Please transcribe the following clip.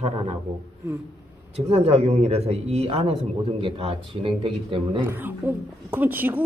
살아나고 증산작용이라서 이 안에서 모든 게 다 진행되기 때문에. 그럼 지구.